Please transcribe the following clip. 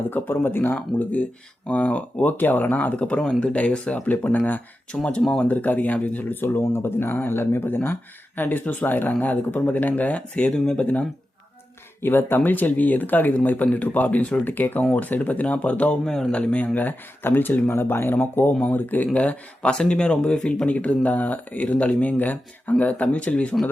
அதுக்கப்புறம் பார்த்தீங்கன்னா உங்களுக்கு ஓகே ஆகலைன்னா அதுக்கப்புறம் வந்து டைவர்ஸ் அப்ளை பண்ணுங்கள், சும்மா சும்மா வந்திருக்காதீங்க அப்படின்னு சொல்லிட்டு சொல்லுவாங்க. பார்த்தீங்கன்னா எல்லாருமே பார்த்தீங்கன்னா டிஸ்மிஸ் ஆயிடுறாங்க. அதுக்கப்புறம் பார்த்தீங்கன்னா இங்கே சேதுவுமே பார்த்தீங்கன்னா இவ தமிழ்ச்செல்வி எதுக்காக இது மாதிரி பண்ணிட்டு இருப்பா அப்படின்னு சொல்லிட்டு கேட்கவும் ஒரு சைடு பார்த்தீங்கன்னா பரிதாபமே இருந்தாலுமே அங்கே தமிழ்ச்செல்வி மேலே பயங்கரமாக கோவமாகவும் இருக்குது. இங்கே வசந்தியுமே ரொம்பவே ஃபீல் பண்ணிக்கிட்டு இருந்தாலுமே இங்கே அங்கே தமிழ்ச்செல்வி சொன்னது.